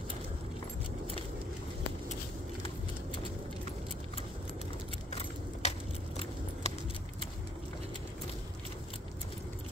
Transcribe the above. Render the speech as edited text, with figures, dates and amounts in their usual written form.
(no speech)